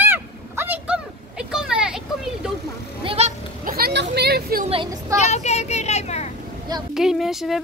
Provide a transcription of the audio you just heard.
Of ik kom jullie doodmaken. Nee, wacht. We gaan nog meer filmen in de stad. Ja, oké, rij maar. Ja. Oké mensen, we hebben